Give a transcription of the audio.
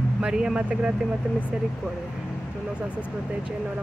Maria, Mater Gratiae, Mater Misericordiae, tu nos has protege in hora